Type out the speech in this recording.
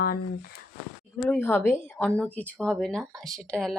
এগুলোই হবে, অন্য কিছু হবে না। সেটা।